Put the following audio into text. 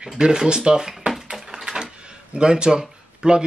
Beautiful stuff. I'm going to plug